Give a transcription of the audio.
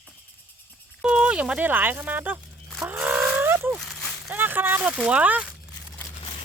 โอ้ ยังบ่ได้หลายขนาดเนาะ ป๊าดโธ่ ได้นักขนาดว่าตั๋ว